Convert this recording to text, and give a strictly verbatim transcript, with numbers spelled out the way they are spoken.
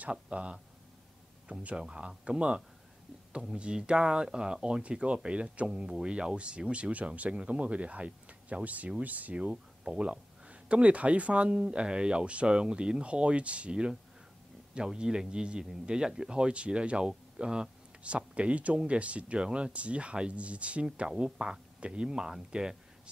啊咁上下。咁啊，同而家誒按揭嗰個比咧，仲會有少少上升啦。咁啊，佢哋係有少少保留。咁你睇翻誒由上年開始咧，由二零二二年嘅一月開始咧，由誒十幾宗嘅蝕讓咧，只係二千九百幾萬嘅。